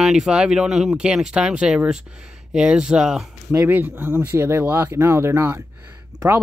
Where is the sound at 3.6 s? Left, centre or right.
Right.